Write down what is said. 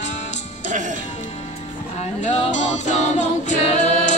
Alors entends mon cœur.